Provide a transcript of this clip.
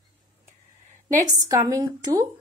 Next, coming to